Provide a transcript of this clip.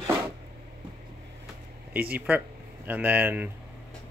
Easy Prep, and then